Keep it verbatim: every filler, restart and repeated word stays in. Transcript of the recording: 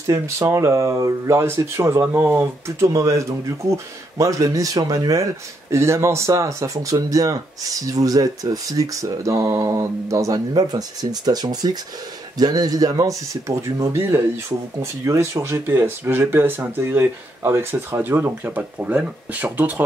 S T M cent, la, la réception est vraiment plutôt mauvaise, donc du coup, moi je l'ai mis sur manuel. Évidemment, ça, ça fonctionne bien si vous êtes fixe dans, dans un immeuble, enfin si c'est une station fixe. Bien évidemment, si c'est pour du mobile, il faut vous configurer sur G P S. Le G P S est intégré avec cette radio, donc il n'y a pas de problème. Sur d'autres